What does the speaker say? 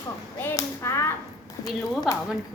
ของเล่นครับ วินรู้หรือเปล่าว่ามัน